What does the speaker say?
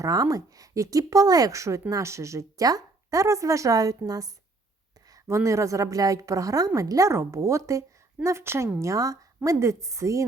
Програми, які полегшують наше життя та розважають нас. Вони розробляють програми для роботи, навчання, медицини.